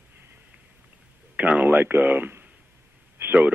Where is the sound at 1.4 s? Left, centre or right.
Right.